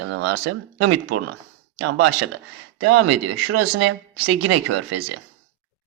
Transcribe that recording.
Varsa Ümit Burnu. Yani başladı. Devam ediyor. Şurası ne? İşte Gine Körfezi.